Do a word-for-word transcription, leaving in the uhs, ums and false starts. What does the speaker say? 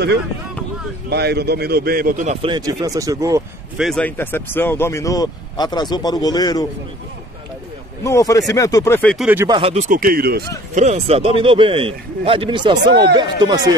Viu? Byron dominou bem, botou na frente, França chegou, fez a intercepção, dominou, atrasou para o goleiro. No oferecimento, Prefeitura de Barra dos Coqueiros. França dominou bem. Administração Alberto Macedo.